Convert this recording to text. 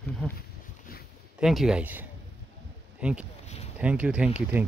Thank you guys, thank you, thank you, thank you, thank.